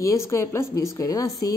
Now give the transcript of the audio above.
A square plus B square. ஏன்னா C.